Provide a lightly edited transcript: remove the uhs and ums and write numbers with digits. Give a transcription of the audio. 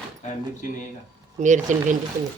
काय मिरची नाही का? मिरची आणि भेंडी पण.